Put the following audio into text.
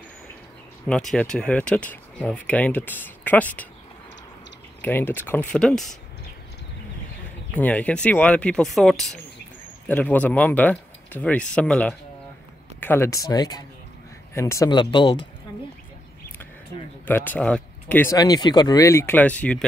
Not here to hurt it. I've gained its trust, gained its confidence. And yeah, you can see why the people thought that it was a mamba. It's a very similar colored snake and similar build. But I guess only if you got really close you'd be